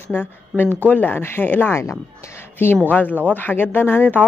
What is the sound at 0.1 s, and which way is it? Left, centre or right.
Speech, left.